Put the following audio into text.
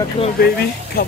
Baby, come.